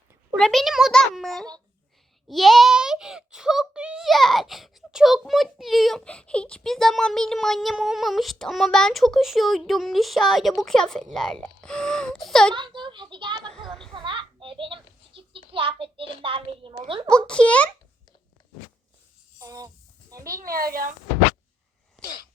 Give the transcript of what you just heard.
Bura benim odam mı? Yay! Çok güzel. Çok mutluyum. Hiçbir zaman benim annem olmamıştı ama ben çok üşüyordum dışarıda bu kıyafetlerle. Saç. Tamam dur, hadi gel bakalım sana benim küçük kıyafetlerimden vereyim, olur mu? Bu kim? Bilmiyorum.